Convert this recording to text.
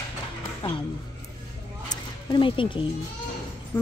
What am I thinking?